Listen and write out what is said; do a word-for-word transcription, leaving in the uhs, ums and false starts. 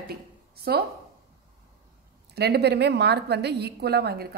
So ரெண்டு பேருமே mark வந்து ஈக்குவலாக வாங்கியிருக்காங்க.